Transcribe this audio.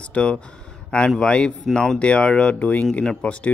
And wife now they are doing in a prostitution.